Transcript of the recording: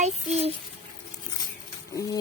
I see.